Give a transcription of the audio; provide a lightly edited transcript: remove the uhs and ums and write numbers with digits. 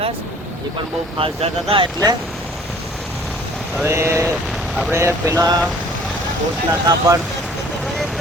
એ પણ બહુ ફાસ્ટ જતા હતા. એટલે હવે આપણે પેલા પોસ્ટ નાકા પર.